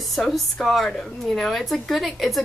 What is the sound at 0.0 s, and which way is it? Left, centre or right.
A woman's voice, centre.